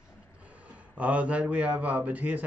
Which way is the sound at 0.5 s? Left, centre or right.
Centre.